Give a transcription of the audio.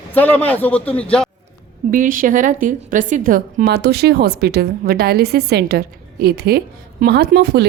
चला माझ्यासोबत तुम्ही ज्या. बीड शहरातील प्रसिद्ध मातोश्री हॉस्पिटल व डायलिसिस सेंटर येथे महात्मा फुले.